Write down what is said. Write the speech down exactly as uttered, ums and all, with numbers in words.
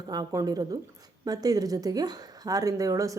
ಹಾಕ್ಕೊಂಡಿರೋದು. ಮತ್ತು ಇದ್ರ ಜೊತೆಗೆ ಆರರಿಂದ ಏಳು.